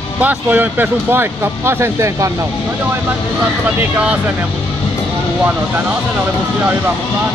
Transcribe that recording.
Kasvojenpesun paikka asenteen kannalta. No joo, en mä nyt välttämättä niinkään asenne, mutta on huono. Tän asenne oli musta ihan hyvä, mutta.